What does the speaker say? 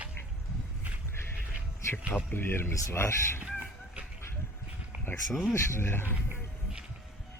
Çok tatlı bir yerimiz var. Baksanıza şuraya.